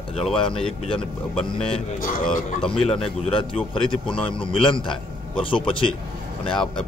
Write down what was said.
જળવાય અને એકબીજાને બંને તમિલ અને ગુજરાતીઓ ફરીથી પુનઃ એમનું મિલન થાય વર્ષો પછી અને આ.